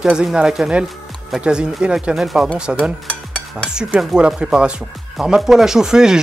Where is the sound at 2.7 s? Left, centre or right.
Right.